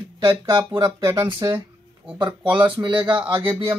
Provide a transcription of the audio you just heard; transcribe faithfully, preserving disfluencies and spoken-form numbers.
Type का पूरा pattern है, ऊपर कॉलर्स मिलेगा, आगे भी हम।